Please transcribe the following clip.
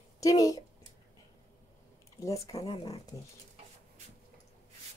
Timmy! Laskana mag nicht.